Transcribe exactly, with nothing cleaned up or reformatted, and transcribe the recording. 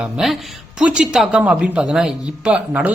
இல்லாம பூச்சி தாக்கம் அப்படின்னு பார்த்தீங்கன்னா இப்ப நடவு.